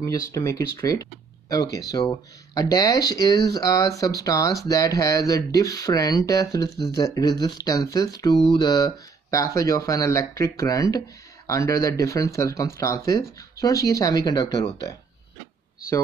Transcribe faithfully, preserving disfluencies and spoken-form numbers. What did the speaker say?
Me just to make it straight. Okay, so a dash is a substance that has a different resistances to the passage of an electric current under the different circumstances. Students, ये semiconductor होता है। So.